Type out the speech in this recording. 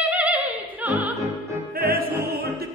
Esulti.